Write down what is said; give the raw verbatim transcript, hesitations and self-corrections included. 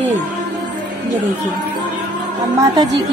ये देखिए, अब माता जी की।